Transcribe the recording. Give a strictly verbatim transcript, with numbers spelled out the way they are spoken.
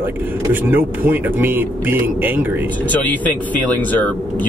Like, there's no point of me being angry. So you think feelings are